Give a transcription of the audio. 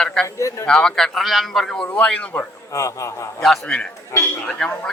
അവൻ കെട്ടണില്ലാന്നും പറഞ്ഞു ഒഴിവായി എന്നും പറഞ്ഞു ജാസ്മിനെ. അതൊക്കെ നമ്മൾ.